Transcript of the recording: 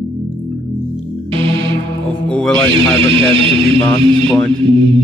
Of overlay hypercab is a new vantage point.